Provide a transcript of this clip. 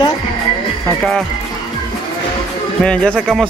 Acá. Miren, ya sacamos.